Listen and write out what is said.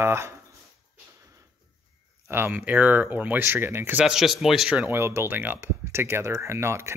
air or moisture getting in, because that's just moisture and oil building up together and not